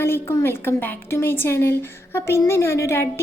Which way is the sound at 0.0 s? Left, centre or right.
Left.